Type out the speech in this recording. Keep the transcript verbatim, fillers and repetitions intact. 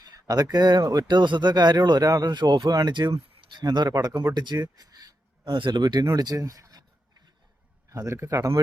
അതൊക്കെ ഒറ്റ ദിവസത്തെ കാര്യമുള്ളൂ. ഒരാൾ ഷോപ്പ് കാണിച്ച്, എന്താ പറയുക, പടക്കം പൊട്ടിച്ച്, സെലിബ്രിറ്റീനെ വിളിച്ച്, അതിലൊക്കെ കടം.